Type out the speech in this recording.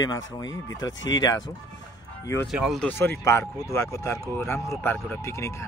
छौँ, यी भित्र छिरिरहेको छौँ। यो चाहिँ अल्दोसरी पार्क हो, दुवाकोतारको राम्रो पार्क, एउटा पिकनिक।